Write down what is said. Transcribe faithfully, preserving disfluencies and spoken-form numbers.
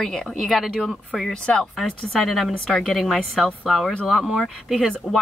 You. You gotta do them for yourself. I just decided I'm gonna start getting myself flowers a lot more because why